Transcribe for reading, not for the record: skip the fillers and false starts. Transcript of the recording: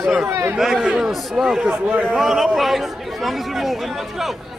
Sir, thank you. A little slow because No problem. As long as you're moving. Let's go.